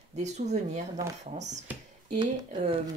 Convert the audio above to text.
Des souvenirs d'enfance. Et